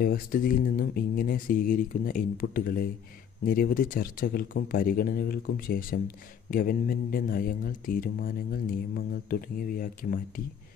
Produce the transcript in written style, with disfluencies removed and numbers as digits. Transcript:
വ്യവസ്ഥിതിയിൽ നിന്നും ഇങ്ങനെ സ്വീകരിക്കുന്ന ഇൻപുട്ടുകളെ നിരവധി ചർച്ചകൾക്കും പരിഗണനകൾക്കും ശേഷം ഗവൺമെൻറ്റിൻ്റെ നയങ്ങൾ, തീരുമാനങ്ങൾ, നിയമങ്ങൾ തുടങ്ങിയവയാക്കി മാറ്റി.